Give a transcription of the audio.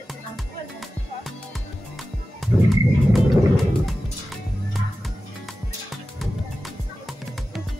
(no speech)